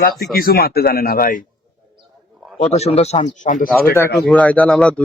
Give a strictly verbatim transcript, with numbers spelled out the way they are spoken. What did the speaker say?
লাত্তি কিছু মারতে জানে না ভাই। কত সুন্দর শান্ত- শান্ত গাভীটা একটু ঘুরাই দেন আমরা।